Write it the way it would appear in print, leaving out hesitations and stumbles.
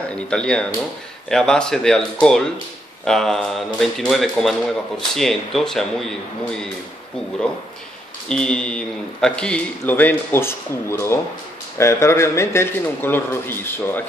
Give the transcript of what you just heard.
En italiano, es a base de alcohol a 99,9%, o sea, muy, muy puro. Y aquí lo ven oscuro, pero realmente él tiene un color rojizo.